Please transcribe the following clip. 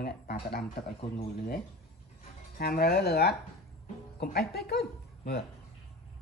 ប៉ាទៅដាំទឹកឲ្យកូនងូតលឺហាមរើលើអត់កុំអេសពេកកូនមើល។